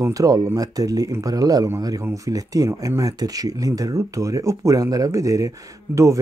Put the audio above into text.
Controllo, metterli in parallelo magari con un filettino e metterci l'interruttore, oppure andare a vedere dove.